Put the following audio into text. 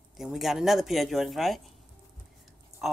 Then we got another pair of Jordans, right?